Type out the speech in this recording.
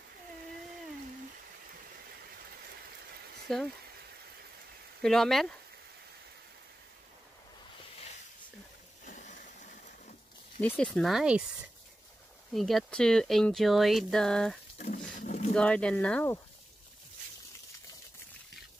Så. Vill du ha mer? This is nice. You get to enjoy the garden now.